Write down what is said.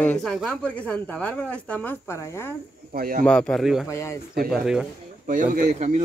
San Juan, porque Santa Bárbara está más para allá. Para allá. Más para arriba. Para allá. Sí, para arriba. Para allá porque el camino.